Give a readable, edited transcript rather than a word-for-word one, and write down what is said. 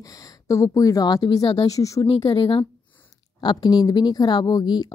तो वो पूरी रात भी ज़्यादा शुशु नहीं करेगा, आपकी नींद भी नहीं ख़राब होगी।